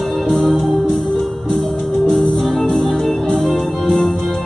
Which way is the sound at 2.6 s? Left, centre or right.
Centre.